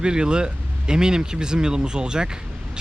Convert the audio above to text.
Yılı eminim ki bizim yılımız olacak.